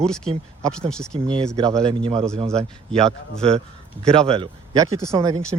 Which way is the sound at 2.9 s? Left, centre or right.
Centre.